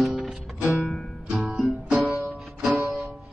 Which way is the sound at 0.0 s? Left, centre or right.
Centre.